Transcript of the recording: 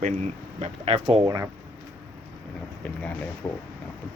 เป็นแบบ Airflow นะครับ นะครับเป็นงาน Airflow นะครับ